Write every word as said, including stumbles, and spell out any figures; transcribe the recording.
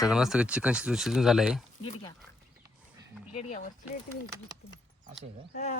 तर मस्त चिकन शिजून शिजून झालंय. नीट घ्या, प्लेट घ्या वरची. असं आहे का?